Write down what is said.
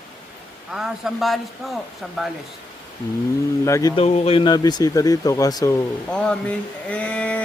Ah, Zambales po, Zambales. Lagi daw ho kayo nabisita dito kaso Oh, may, eh,